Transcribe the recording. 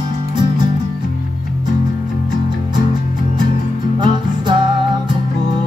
Unstoppable.